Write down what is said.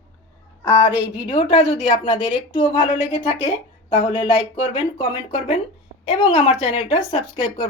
আর এই ভিডিওটা যদি আপনাদের একটুও ভালো লেগে থাকে তাহলে লাইক করবেন, কমেন্ট করবেন এবং আমার চ্যানেলটা সাবস্ক্রাইব করবেন।